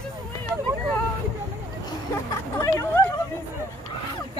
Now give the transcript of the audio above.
Lay on the ground. Wait, what?